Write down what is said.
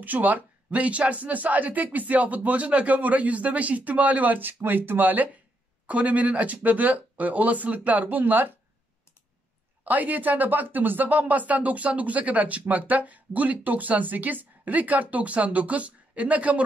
Topçu var. Ve içerisinde sadece tek bir siyah futbolcu Nakamura. %5 ihtimali var çıkma ihtimali. Konami'nin açıkladığı olasılıklar bunlar. Ayrıyeten de baktığımızda Van Basten 99'a kadar çıkmakta. Gullit 98, Rijkaard 99, Nakamura.